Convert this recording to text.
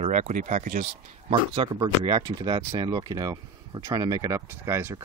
Equity packages. Mark Zuckerberg's reacting to that, saying, look, you know, we're trying to make it up to the guys who are